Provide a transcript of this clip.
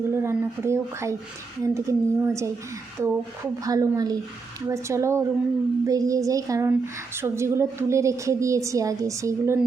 রান্না করেও খাই, এখান থেকে নিয়েও যাই। তো খুব ভালো মালি। এবার চলো রুম বেরিয়ে যাই, কারণ সবজিগুলো তুলে রেখে দিয়েছি আগে, সেইগুলো।